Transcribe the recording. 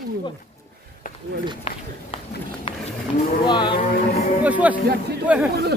Wah, wes, wes.